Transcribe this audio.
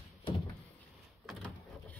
(no speech)